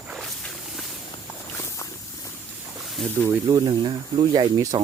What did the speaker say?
เดี๋ยวดูอีกลูกหนึ่งนะ ลูกใหญ่มีสอง